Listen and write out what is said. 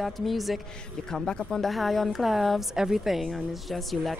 That music, you come back up on the high on claves, everything, and it's just you let